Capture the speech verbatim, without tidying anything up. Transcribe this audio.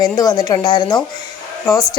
വെന്ത് വന്നിട്ടുണ്ടായിരുന്നു. റോസ്റ്റ്.